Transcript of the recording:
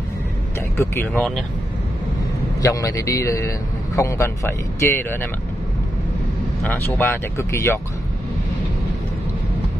Chạy cực kỳ là ngon nha. Dòng này thì đi không cần phải chê rồi anh em ạ. Đó, số 3 chạy cực kỳ giọt.